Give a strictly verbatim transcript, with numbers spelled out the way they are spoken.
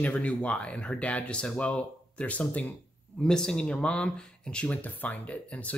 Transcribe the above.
Never knew why. And her dad just said, well, there's something missing in your mom, and she went to find it. And so